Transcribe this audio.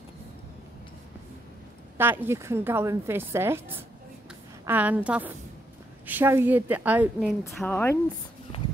that you can go and visit, and I'll show you the opening times.